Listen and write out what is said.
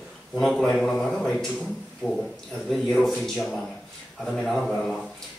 உணவு குழாய் மூலமாக வயிற்றுக்கும் போகும். அது பேர் ஏரோஃபேஜியாம்பாங்க. அதை மேலாலும் வரலாம்.